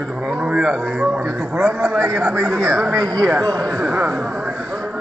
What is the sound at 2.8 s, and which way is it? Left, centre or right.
Speech, right.